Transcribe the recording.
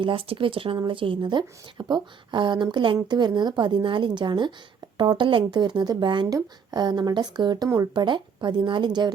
Elastic വെച്ചിട്ടാണ് നമ്മൾ ചെയ്യുന്നത്. അപ്പോൾ നമുക്ക് ലെങ്ത്ത് വരുന്നത് 14 ഇഞ്ചാണ്. ടോട്ടൽ ലെങ്ത്ത് വരുന്നത് ബാൻഡും നമ്മളുടെ സ്കേർട്ടും ഉൾപ്പെടെ 14 ഇഞ്ചാണ്.